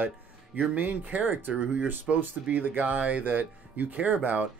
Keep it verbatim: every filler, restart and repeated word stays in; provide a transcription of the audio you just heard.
Your main character, who you're supposed to be the guy that you care about,